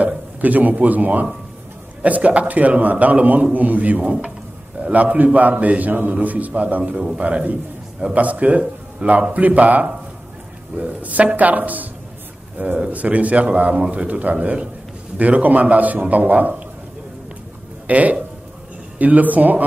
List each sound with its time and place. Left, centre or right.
0.0 s a man's voice: right
17.8 s a man's voice: right